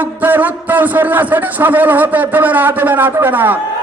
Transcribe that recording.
উত্তর সরিয়া সেটি সফল হতে দেবে না, দেবে না, দেবে না।